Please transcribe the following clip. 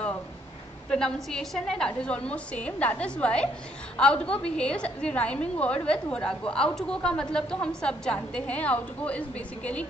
Pronunciation है that is almost same, that is why outgo behaves the rhyming word with virago. Outgo का मतलब तो हम सब जानते हैं, outgo is basically